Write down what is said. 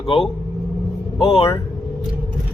Go or